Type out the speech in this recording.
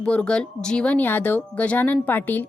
Borgal, Jeevan Yadav, Gajanan Patil.